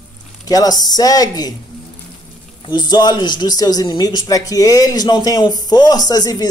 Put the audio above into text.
Que ela cegue os olhos dos seus inimigos para que eles não tenham forças e